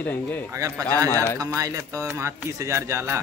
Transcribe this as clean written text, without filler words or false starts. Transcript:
रहेंगे। अगर 50,000 कमाई ले तो वहाँ 30,000 जाला।